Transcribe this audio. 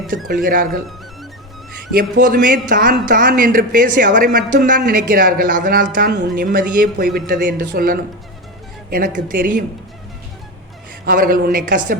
கொள்கிறார்கள். எப்போதுமே தான் தான் என்று பேசி அவரை மட்டும்தான் நினைக்கிறார்கள். அதனால் தான் உன் நிம்மதியே போய்விட்டது என்று சொல்லணும். எனக்கு தெரியும் அவர்கள் உன்னை கஷ்ட.